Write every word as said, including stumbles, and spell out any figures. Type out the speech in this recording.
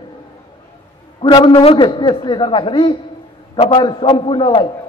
कुरा बुझ्नुभयो कि? त्यसले गर्दाखेरि तपाईँहरू सम्पूर्णलाई।